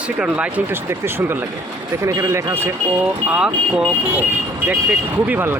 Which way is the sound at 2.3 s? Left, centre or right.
Right.